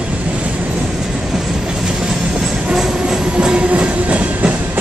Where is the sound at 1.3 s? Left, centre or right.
Centre.